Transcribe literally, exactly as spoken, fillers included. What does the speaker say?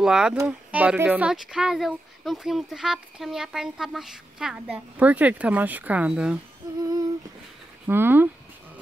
Lado, barulhão. É, Pessoal de casa, eu não fui muito rápido porque a minha perna tá machucada. Por que que tá machucada? Hum. Hum?